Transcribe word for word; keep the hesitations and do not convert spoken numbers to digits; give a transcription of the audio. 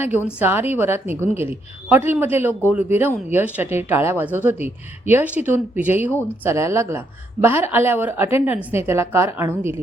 घेऊन सारी वरात निघून गेली. हॉटेलमधले लोक गोल उभी राहून यशसाठी टाळ्या वाजवत होती. यश तिथून विजयी होऊन चालायला लागला. बाहेर आल्यावर अटेंडंट्सने त्याला कार आणून दिली.